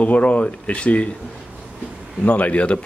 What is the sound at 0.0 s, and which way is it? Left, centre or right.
Speech, left.